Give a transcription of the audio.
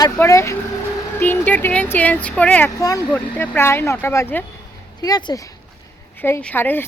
তারপরে 3টে train change করে এখন ঘড়িতে প্রায় 9টা বাজে, ঠিক আছে? সেই সাড়ে